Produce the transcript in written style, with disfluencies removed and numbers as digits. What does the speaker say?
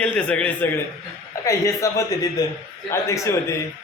गेलते सगळे सगळे. काय हे सोबत आहे तिथं अध्यक्ष होते.